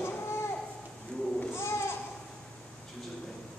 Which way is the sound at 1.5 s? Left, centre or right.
Left.